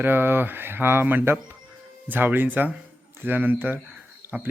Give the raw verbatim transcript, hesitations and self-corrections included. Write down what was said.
तर हा मंडप झावळींचा, त्याच्यानंतर आपली.